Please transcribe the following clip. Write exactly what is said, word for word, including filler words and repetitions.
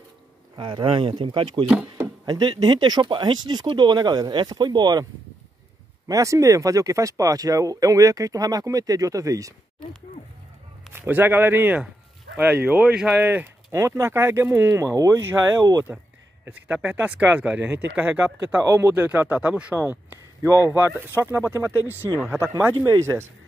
Aranha, tem um bocado de coisa. A gente, a gente deixou, a gente se descuidou, né, galera? Essa foi embora. Mas é assim mesmo, fazer o que? Faz parte. É, é um erro que a gente não vai mais cometer de outra vez. Pois é, galerinha. Olha aí, hoje já é... Ontem nós carregamos uma, hoje já é outra. Essa aqui tá perto das casas, galerinha. A gente tem que carregar porque tá... Olha o modelo que ela tá, tá no chão. E o alvar... Só que nós botamos a telha em cima. Já tá com mais de mês essa.